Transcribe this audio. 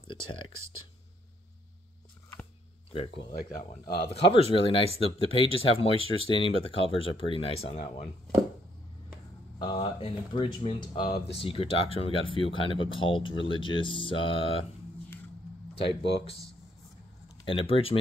The text. Very cool. I like that one. The cover's really nice. The pages have moisture staining, but the covers are pretty nice on that one. An abridgement of the Secret Doctrine. We got a few kind of occult, religious type books. An abridgment.